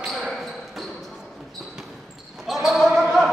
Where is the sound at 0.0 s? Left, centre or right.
Centre.